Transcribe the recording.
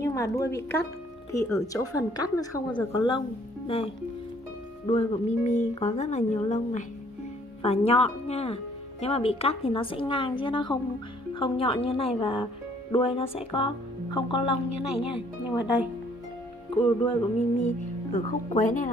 Nhưng mà đuôi bị cắt thì ở chỗ phần cắt nó không bao giờ có lông. Đây, đuôi của Mimi có rất là nhiều lông này và nhọn nha. Nếu mà bị cắt thì nó sẽ ngang chứ nó không nhọn như này, và đuôi nó sẽ không có lông như này nha. Nhưng mà đây, đuôi của Mimi ở khúc cuối này.